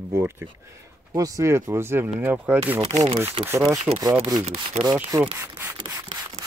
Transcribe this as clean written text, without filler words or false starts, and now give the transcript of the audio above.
Бортик. После этого землю необходимо полностью хорошо пробрызгать, хорошо.